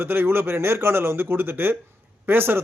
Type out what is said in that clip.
இவ்வளோ பெரிய நேர்காணலை வந்து கொடுத்துட்டு பேசுறது.